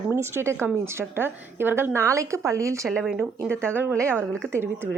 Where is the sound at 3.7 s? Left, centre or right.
Right.